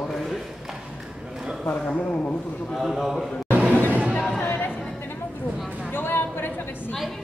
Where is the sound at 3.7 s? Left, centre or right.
Right.